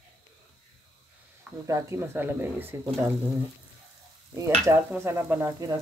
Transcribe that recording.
बाकी मसाला मैं इसी को डाल दूँगी। ये अचार का मसाला बना के रख।